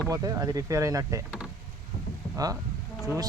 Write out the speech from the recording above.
పోతే అది రిపేర్ అయినట్టే. చూసి.